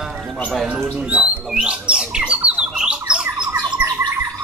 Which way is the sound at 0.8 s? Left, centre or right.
Centre.